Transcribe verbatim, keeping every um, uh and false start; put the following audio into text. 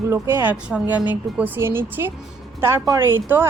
গুলোকে একসঙ্গে আমি একটু কষিয়ে নিচ্ছি। তারপর এই তো।